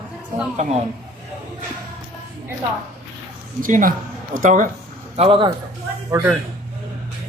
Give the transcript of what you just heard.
Oh, tangon. Ito. Sige na. O, tawag ka. Tawag ka. Order.